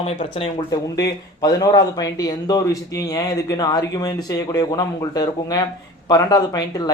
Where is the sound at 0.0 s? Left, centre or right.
Left.